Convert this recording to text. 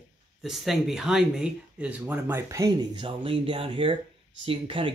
This thing behind me is one of my paintings. I'll lean down here so you can kind of